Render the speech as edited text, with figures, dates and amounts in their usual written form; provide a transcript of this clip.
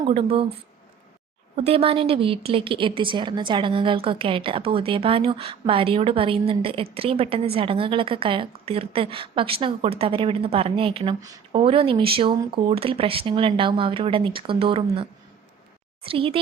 കുടുംബവും ഉദയഭാനുവിന്റെ വീട്ടിലേക്ക് എത്തിച്ചേർന്ന ചടങ്ങുകൾക്കൊക്കെ ആയിട്ട്. അപ്പോൾ ഉദയഭാനു ഭാര്യയോട് പറയുന്നുണ്ട്, എത്രയും പെട്ടെന്ന് ചടങ്ങുകളൊക്കെ തീർത്ത് ഭക്ഷണമൊക്കെ കൊടുത്ത് അവരെ ഇവിടുന്ന് പറഞ്ഞയക്കണം, ഓരോ നിമിഷവും കൂടുതൽ പ്രശ്നങ്ങളുണ്ടാവും അവരിവിടെ നിൽക്കുന്തോറും എന്ന്. ശ്രീദേവി.